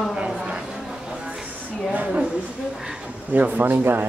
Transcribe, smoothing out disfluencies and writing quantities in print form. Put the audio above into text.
You're a funny guy.